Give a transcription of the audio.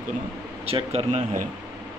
को ना चेक करना है।